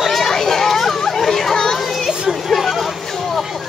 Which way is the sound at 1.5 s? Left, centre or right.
Centre.